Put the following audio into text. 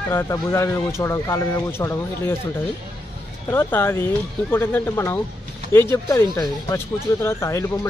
తర్వాత భుజాల మీద కూర్చోవడం, కాళ్ళ మీద కూర్చోవడం ఇట్లా చేస్తుంటుంది. తర్వాత అది ఇంకోటి ఏంటంటే మనం ఏది చెప్తే అది వింటుంది. ఫస్ట్ కూర్చున్న తర్వాత వెళ్ళిపోమంటే.